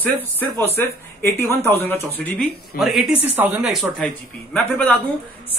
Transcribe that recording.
सिर्फ और सिर्फ 81,000 का 64 जीबी और 86,000 का 128 जीबी। मैं फिर बता दूं,